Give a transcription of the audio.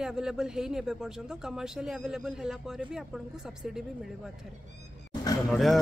Available ହେଇନି ଏବେ ପର୍ଯ୍ୟନ୍ତ। କମର୍ସିଆଲି ଆଭେଲେବଲ୍ ହେଲା ପରେ ବି ଆପଣଙ୍କୁ ସବସିଡ଼ି ବି ମିଳିବ ଏଥିରେ। ନଡ଼ିଆ।